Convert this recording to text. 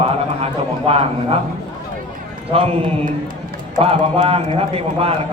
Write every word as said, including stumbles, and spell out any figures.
แล้วมาหาช่องว่างๆนะครับ ช่อง ฟ้าว่างๆนะครับเพลงว่างๆแล้ว